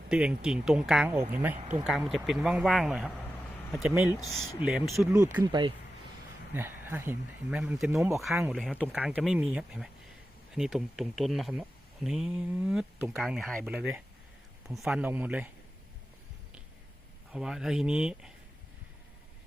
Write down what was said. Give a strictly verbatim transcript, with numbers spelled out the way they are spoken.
เตียงกิ่งตรงกลางออกเห็นไหมตรงกลางมันจะเป็นว่างๆหน่อยครับ มันจะไม่แหลมสุดลูดขึ้นไป เนี่ยถ้าเห็นเห็นไหมมันจะโน้มออกข้างหมดเลยครับตรงกลางจะไม่มีครับเห็นไหม อันนี้ตรงตรงต้นนะครับเนาะนี่ ตรงกลางเนี่ยหายไปเลยเว้ย ผมฟันออกหมดเลย เพราะว่าถ้าทีนี้